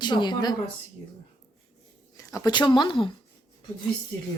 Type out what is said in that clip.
Да, Чи ні? Да? пару раз їли. А по чому манго? По 200 лір.